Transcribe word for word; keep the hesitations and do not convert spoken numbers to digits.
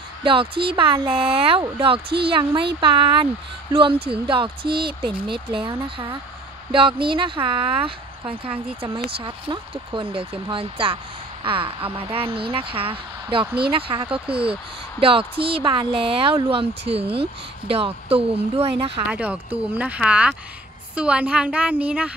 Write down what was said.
ดอกที่บานแล้ว ดอกที่ยังไม่บาน รวมถึงดอกที่เป็นเม็ดแล้วนะคะ ดอกนี้นะคะค่อนข้างที่จะไม่ชัดเนาะทุกคนเดี๋ยวเข็มพรจะ เอามาด้านนี้นะคะ ดอกนี้นะคะก็คือดอกที่บานแล้วรวมถึงดอกตูมด้วยนะคะ ดอกตูมนะคะ ส่วนทางด้านนี้นะคะ